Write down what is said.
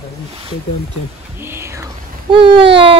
우와.